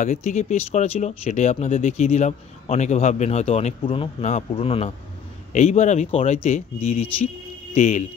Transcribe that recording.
আগের থেকে পেস্ট করা ছিল, সেটাই আপনাদের দেখিয়ে দিলাম। অনেকে ভাববেন হয়তো অনেক পুরনো, না পুরনো না। এইবার আমি কড়াইতে দিয়ে দিচ্ছি তেল।